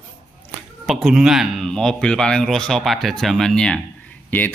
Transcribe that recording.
Pegunungan, mobil paling roso pada zamannya, yaitu.